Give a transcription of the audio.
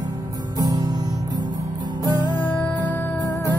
(no speech)